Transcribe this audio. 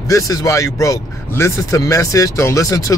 This is why you broke. Listen to message, don't listen to